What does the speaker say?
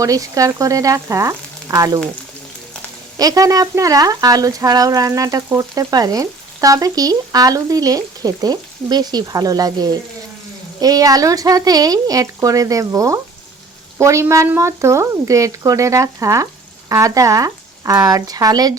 পরিষ্কার করে রাখা আলু। এখানে আপনারা আলু ছাড়াও রান্নাটা করতে পারেন, তবে কি আলু দিলে খেতে বেশি ভালো লাগে। এই আলুর সাথেই অ্যাড করে দেব পরিমাণ মতো গ্রেট করে রাখা আদা আর ঝালের।